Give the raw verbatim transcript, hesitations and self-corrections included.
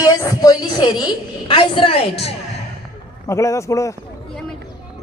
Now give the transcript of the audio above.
S Poilissery, eyes right. മക്കളേതാ school?